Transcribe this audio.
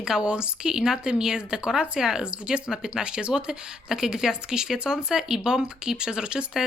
Gałązki i na tym jest dekoracja z 20 na 15 zł, takie gwiazdki świecące i bombki przezroczyste.